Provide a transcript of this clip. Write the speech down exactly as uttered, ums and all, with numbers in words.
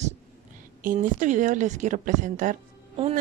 En este video les quiero presentar una